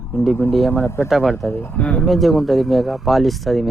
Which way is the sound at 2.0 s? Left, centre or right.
Centre.